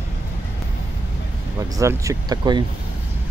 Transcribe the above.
Вокзальчик такой.